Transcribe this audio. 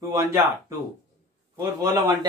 2 1 జా 2, 4 4 1.